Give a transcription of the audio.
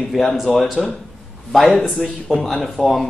Werden sollte, weil es sich um eine Form